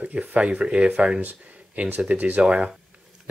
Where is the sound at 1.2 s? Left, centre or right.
Right.